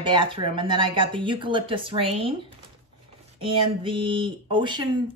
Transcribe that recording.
Bathroom. And then I got the Eucalyptus Rain and the Ocean.